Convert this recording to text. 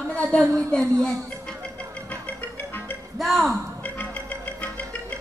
I'm not done with them yet. No.